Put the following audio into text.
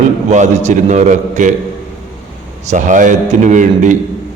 ബാധിച്ചിരുന്നവരൊക്കെ സഹായത്തിനു വേണ്ടി.